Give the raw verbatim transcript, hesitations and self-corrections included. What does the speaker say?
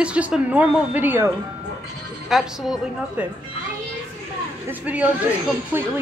It's just a normal video. Absolutely nothing. This video is just completely